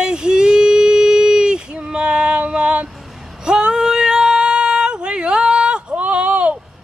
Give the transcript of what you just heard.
Hi mama. Oh, yeah, oh.